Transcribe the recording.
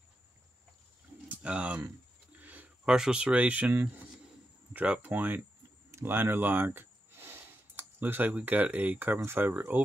Partial serration, drop point, liner lock. Looks like we got a carbon fiber